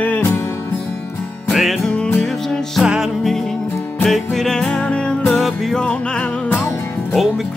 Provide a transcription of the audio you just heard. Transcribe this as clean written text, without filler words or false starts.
Man who lives inside of me, take me down and love me all night long. Hold me.